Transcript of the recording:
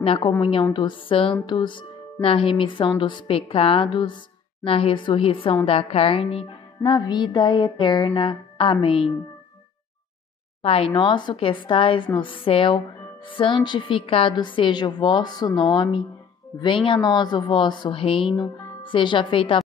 Na comunhão dos santos, na remissão dos pecados, na ressurreição da carne, na vida eterna. Amém. Pai nosso que estais no céu, santificado seja o vosso nome. Venha a nós o vosso reino, seja feita